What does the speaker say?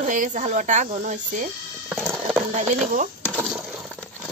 হয়ে গেছে হালুয়াটা, ঘন হয়েছে, এখন ঢালে নিব।